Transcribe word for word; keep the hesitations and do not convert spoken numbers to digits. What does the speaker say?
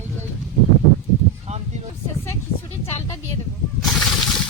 শেষে খিচুড়ির চালটা দিয়ে দেবো।